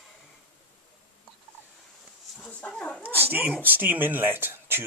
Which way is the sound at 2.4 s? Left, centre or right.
Centre.